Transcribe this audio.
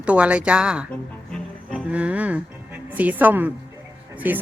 ตัวเลยจ้า สีส้ม สี